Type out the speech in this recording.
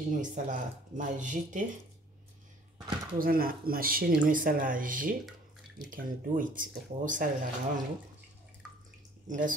No esala magie te. Toza na machine no esala jus, you can do it, okosalela na yango. Nga.